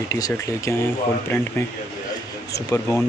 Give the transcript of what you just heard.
T shirt लेके आए हैं फुल प्रिंट में, सुपर बोन।